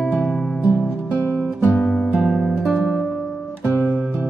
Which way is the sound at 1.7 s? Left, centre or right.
Centre.